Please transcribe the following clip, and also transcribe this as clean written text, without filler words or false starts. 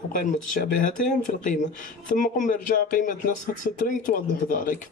غير متشابهتين في القيمة، ثم قم بإرجاع قيمة نسخة string توضح ذلك.